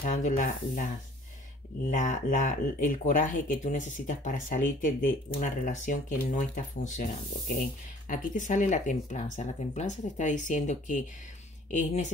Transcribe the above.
Dando el coraje que tú necesitas para salirte de una relación que no está funcionando, ¿ok? Aquí te sale la templanza. La templanza te está diciendo que es necesario.